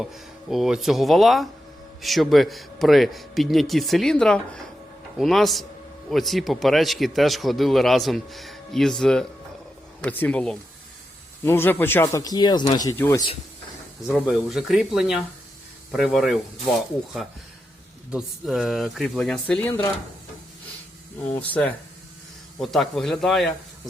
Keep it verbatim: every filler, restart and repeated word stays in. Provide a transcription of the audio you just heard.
Цього вала, щоб при піднятті циліндра у нас оці поперечки теж ходили разом із оцим валом. Ну, вже початок є, значить, ось зробив вже кріплення, приварив два уха до е, кріплення циліндра. Ну, все отак виглядає.